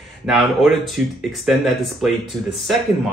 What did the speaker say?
Now, in order to extend that display to the second